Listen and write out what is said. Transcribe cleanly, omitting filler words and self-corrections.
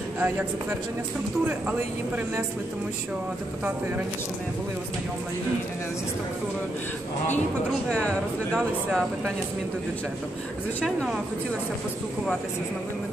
Як затвердження структури, але її перенесли, тому що депутати раніше не були ознайомлені зі структурою. І, по-друге, розглядалися питання змін до бюджету. Звичайно, хотілося поспілкуватися з новими.